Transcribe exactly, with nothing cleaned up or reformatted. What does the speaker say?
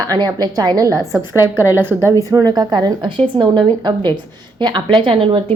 आणि आपल्या चॅनलला सबस्क्राईब करायला सुद्धा विसरू नका, कारण असेच नवनवीन अपडेट्स हे आपल्या चॅनलवरती.